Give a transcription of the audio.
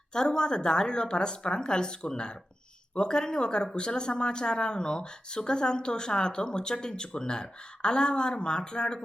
తరువాత దారిలో పరస్పరం కలుసుకున్నారు. ఒకరిని ఒకరు కుశల సమాచారాలను సుఖ సంతోషాలతో ముచ్చటించుకున్నారు. అలా వారు మాట్లాడుకు.